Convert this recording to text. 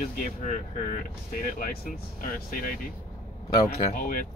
Just gave her her state license or state ID. Okay. All we have